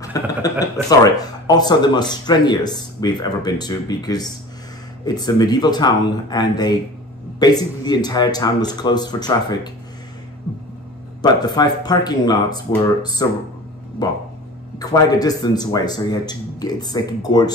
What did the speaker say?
Sorry. Also the most strenuous we've ever been to, because it's a medieval town and they basically the entire town was closed for traffic. But the 5 parking lots were so, well, quite a distance away. So you had to, it's like a gorge.